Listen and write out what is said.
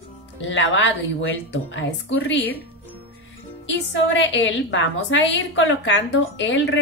Lavado y vuelto a escurrir. Y sobre él vamos a ir colocando el